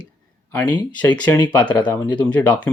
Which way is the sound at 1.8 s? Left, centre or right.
Centre.